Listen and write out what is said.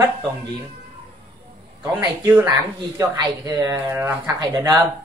Hết toàn diện. Con này chưa làm gì cho thầy, làm sao thầy đền ơn.